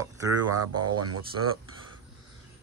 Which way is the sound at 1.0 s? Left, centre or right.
Right.